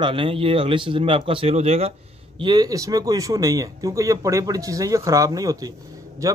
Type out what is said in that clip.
डालें, ये अगले सीज़न में आपका सेल हो जाएगा। ये इसमें कोई इशू नहीं है, क्योंकि ये पड़े पड़ी चीज़ें ये ख़राब नहीं होती। जब।